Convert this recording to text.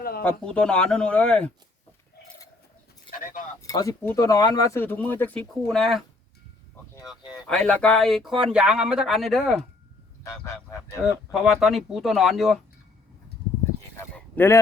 ขอปูตัวหนอนเด้อหนูเอ้ย เขาสิปูตัวหนอนว่าซื้อถุงมือจัก10 คู่นะ โอเคโอเค ไอ้ละก็ไอ้ค้อนยางเอามาจากอันนี่เด้อ ครับครับครับ เออเพราะว่าตอนนี้ปูตัวหนอนอยู่ โอเคครับผม เร็วๆ